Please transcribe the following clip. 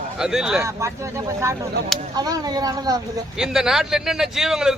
அது இல்ல. அதான் நினைக்கிறேன் அன்னதானத்துக்கு. இந்த நாட்டுல என்னென்ன ஜீவங்கள்.